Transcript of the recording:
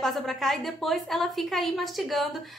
Passa pra cá e depois ela fica aí mastigando.